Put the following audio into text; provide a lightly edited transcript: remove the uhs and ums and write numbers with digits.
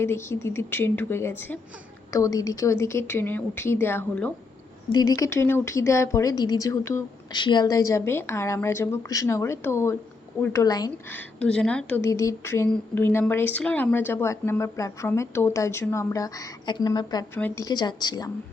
দেখি দিদির ট্রেন ঢুকে গেছে, তো দিদিকে ওইদিকে ট্রেনে উঠিয়ে দেওয়া হলো। দিদিকে ট্রেনে উঠিয়ে দেওয়ার পরে দিদি যেহেতু শিয়ালদায় যাবে আর আমরা যাব কৃষ্ণনগরে, তো উল্টো লাইন দুজনার। তো দিদির ট্রেন 2 নম্বরে এসেছিলো আর আমরা যাব 1 নম্বর প্ল্যাটফর্মে, তো তার জন্য আমরা 1 নম্বর প্ল্যাটফর্মের দিকে যাচ্ছিলাম।